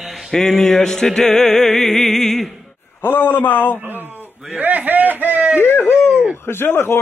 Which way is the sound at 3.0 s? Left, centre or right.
Left.